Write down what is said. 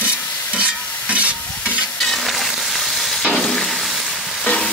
(no speech)